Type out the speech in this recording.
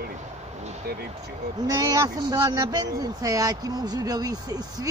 Úterý při Ne, já jsem byla na benzince, já ti můžu dovízt i.